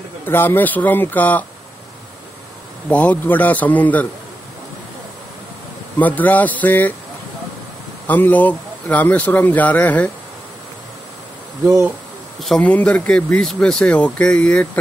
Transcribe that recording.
रामेश्वरम का बहुत बड़ा समुंदर। मद्रास से हम लोग रामेश्वरम जा रहे हैं, जो समुंदर के बीच में से होके ये।